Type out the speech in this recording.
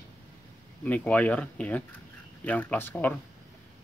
Mic wire ya, yang Plascore.